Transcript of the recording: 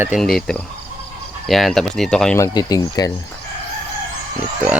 Natin dito. Yan, tapos dito kami magtitigkal. Dito.